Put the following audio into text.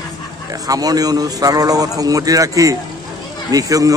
সামৰণি অনুষ্ঠানৰ লগত সংগতি ৰাখি নৃসিংহ।